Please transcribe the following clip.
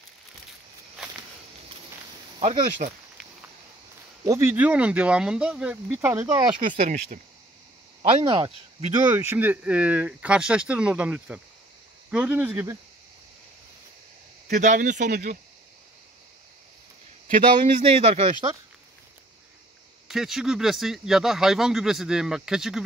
Arkadaşlar, o videonun devamında ve bir tane de ağaç göstermiştim. Aynı ağaç. Video şimdi karşılaştırın oradan lütfen. Gördüğünüz gibi tedavinin sonucu. Tedavimiz neydi arkadaşlar? Keçi gübresi ya da hayvan gübresi diyeyim bak. Keçi gübresi.